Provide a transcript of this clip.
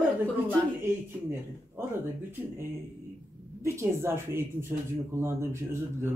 Kurumlar. Bütün eğitimlerin, orada bütün bir kez daha şu eğitim sözcüğünü kullandığım için özür diliyorum.